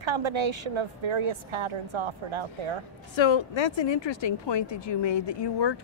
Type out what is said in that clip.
Combination of various patterns offered out there. So that's an interesting point that you made, that you worked